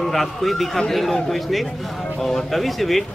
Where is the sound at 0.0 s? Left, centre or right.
Centre.